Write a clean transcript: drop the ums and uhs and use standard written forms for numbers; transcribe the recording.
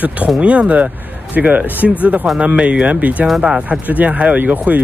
是同样的这个薪资的话呢，美元比加拿大它之间还有一个汇率。